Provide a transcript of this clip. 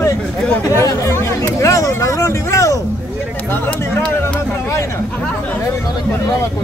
Librado, ladrón librado. Ladrón librado era la otra vaina. No le encontraba.